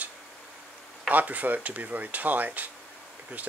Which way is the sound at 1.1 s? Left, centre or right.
Right.